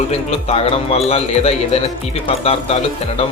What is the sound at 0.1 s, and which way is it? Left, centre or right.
Speech, left.